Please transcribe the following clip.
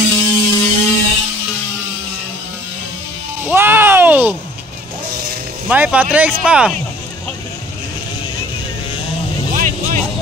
Wow! May patricks pa.